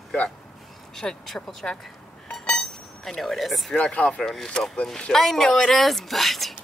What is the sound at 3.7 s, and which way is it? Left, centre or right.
Speech, left.